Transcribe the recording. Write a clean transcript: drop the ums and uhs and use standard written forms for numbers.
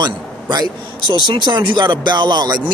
Right? So sometimes you gotta bow out. Like me.